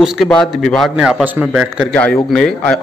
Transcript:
उसके बाद विभाग ने आपस में बैठ करके आयोग ने